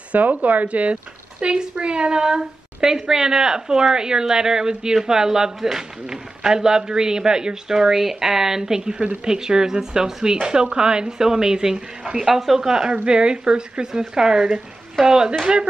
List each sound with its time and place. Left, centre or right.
0.1 s speech: right
1.4 s a woman's voice: right
12.3 s a woman's voice: centre; by 15.7 s right